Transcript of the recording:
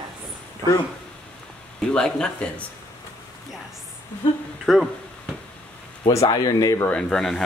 True. You like Nutthins? Yes. True. Was I your neighbor in Vernon Hills?